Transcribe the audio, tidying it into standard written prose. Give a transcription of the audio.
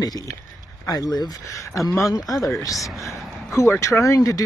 I live among others who are trying to do